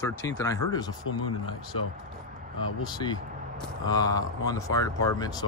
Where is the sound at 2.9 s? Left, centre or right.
Centre.